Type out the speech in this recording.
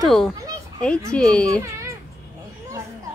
তো এই যে।